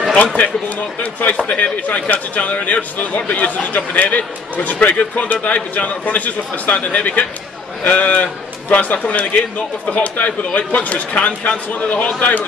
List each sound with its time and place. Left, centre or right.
0.2 s a man's voice: left
1.5 s a man's voice: left